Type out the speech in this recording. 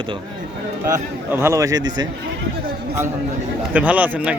তো ভালোবাসে দিছে। আলহামদুলিল্লাহ। তো ভালো আছেন নাকি?